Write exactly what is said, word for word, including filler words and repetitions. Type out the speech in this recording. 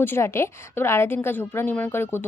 গুজরাটে। তারপর আড়াই দিন কা ঝোপড়া নির্মাণ করে।